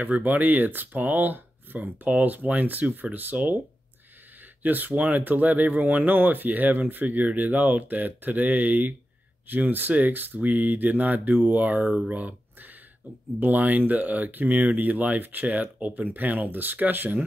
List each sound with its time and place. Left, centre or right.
0.0 s speech: right
4.6 s speech: right